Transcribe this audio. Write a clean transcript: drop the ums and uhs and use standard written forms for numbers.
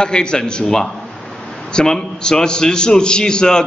它可以整除嘛？什么什么时数72。